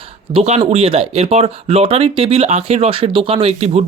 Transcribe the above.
দোকান উড়িয়ে দেয়। এরপর লটারির টেবিল, আখের রসের দোকান ও একটি।